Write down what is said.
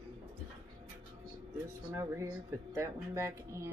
This one over here, put that one back in.